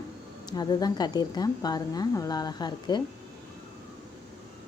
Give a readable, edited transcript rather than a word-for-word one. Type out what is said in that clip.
அதுதான் காட்டியிருக்கேன். பாருங்கள், அவ்வளோ அழகாக இருக்குது.